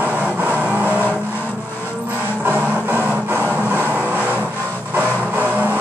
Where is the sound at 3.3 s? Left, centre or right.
Right.